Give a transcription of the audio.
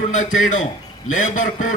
చేయడం, labour code.